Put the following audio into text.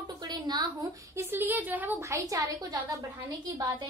टुकड़े ना हो, इसलिए जो है वो भाईचारे को ज्यादा बढ़ाने की बात है।